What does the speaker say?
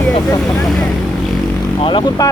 อ๋อแล้วคุณป้า